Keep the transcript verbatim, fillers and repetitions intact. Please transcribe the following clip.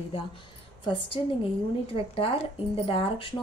புரியுதா? ஃபஸ்ட்டு நீங்கள் unit vector இந்த டைரக்ஷன்.